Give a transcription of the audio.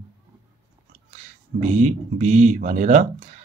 भिबी भनेर।